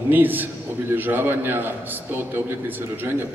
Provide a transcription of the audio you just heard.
Niz obilježavanja 100. obljetnice rođenja.